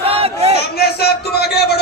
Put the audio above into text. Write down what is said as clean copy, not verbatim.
सामने साहब, तुम आगे बढ़ो.